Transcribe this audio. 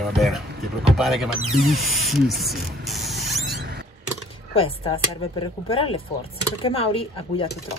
Va bene, non ti preoccupare che va benissimo. Questa serve per recuperare le forze, perché Mauri ha guidato troppo.